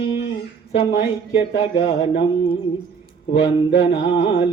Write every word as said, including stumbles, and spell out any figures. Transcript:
సమైక్యత గానం వందనాలు.